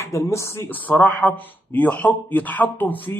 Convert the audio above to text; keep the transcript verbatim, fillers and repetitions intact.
المصري الصراحة يحط يتحطم في.